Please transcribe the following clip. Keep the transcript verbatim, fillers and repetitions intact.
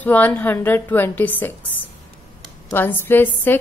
one hundred twenty-six. Ones place six.